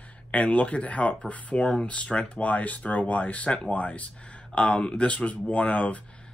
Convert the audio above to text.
And look at how it performed strength-wise, throw-wise, scent-wise. This was one of